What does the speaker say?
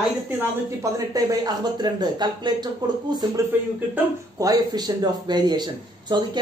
1418/62. Calculator കൊടുക്കൂ, simplify കിട്ടും coefficient of variation. ചോദിക്കാൻ.